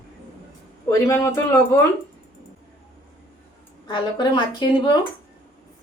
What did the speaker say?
পরিমাণ মতো লবণ, ভালো করে মাখিয়ে নিব।